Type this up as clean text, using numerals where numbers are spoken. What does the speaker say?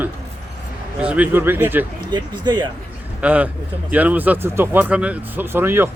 Bizi mecbur bekleyecek. Millet bizde ya. He, yanımızda TikTok varken sorun yok.